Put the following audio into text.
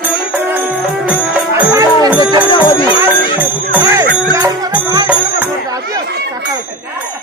இந்த.